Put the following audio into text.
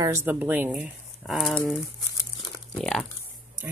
As the bling. Yeah.